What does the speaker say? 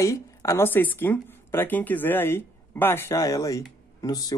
Aí a nossa skin, para quem quiser aí baixar ela aí no seu.